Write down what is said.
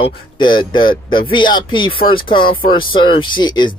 The VIP first come, first serve shit is